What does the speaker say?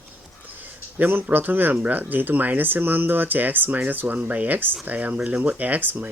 যেমন প্রথমে আমরা যেহেতু মাইনাসের মান দেওয়া আছে x minus one by x, তাই আমরা লিখব এক্স।